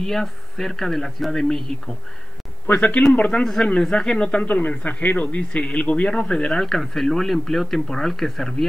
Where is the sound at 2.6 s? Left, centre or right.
Left.